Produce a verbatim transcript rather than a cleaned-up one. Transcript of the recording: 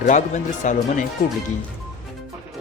Raghavendra Salumane, Kudligi.